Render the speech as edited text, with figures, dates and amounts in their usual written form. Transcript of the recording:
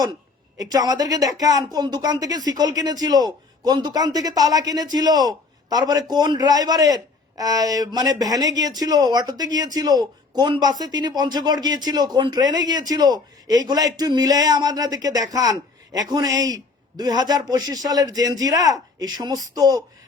একটু আমাদেরকে দেখান কোন দোকান থেকে শিকল কিনেছিল, কোন দোকান থেকে তালা কিনেছিল, তারপরে কোন ড্রাইভারের মানে ভ্যানে গিয়েছিল, অটোতে গিয়েছিল, কোন বাসে তিনি পঞ্চগড় গিয়েছিল, কোন ট্রেনে গিয়েছিল, এইগুলা একটু মিলিয়ে আমাদেরকে দেখান। এখন এই 2025 সালের জেনজিরা এই সমস্ত